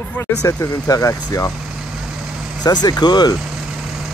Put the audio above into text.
Cette interaction. Ça, c'est cool.